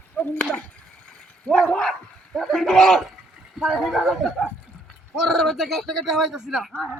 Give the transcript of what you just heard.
পরের বাচ্চা গ্যাসটা কেটে হইতেছি না।